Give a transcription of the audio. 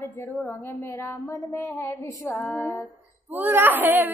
जरूर होंगे, मेरा मन में है विश्वास, पूरा है।